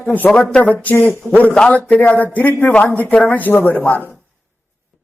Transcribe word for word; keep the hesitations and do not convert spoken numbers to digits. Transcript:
சுகத்தை வச்சு ஒரு காலத்திலே அதை திருப்பி வாங்கிக்கிறவன் சிவபெருமான்.